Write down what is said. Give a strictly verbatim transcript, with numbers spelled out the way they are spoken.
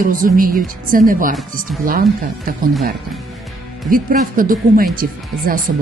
Розуміють, це не вартість бланка та конверта. Відправка документів засобами.